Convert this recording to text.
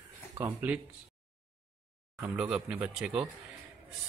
Complete. हम लोग अपने बच्चे को।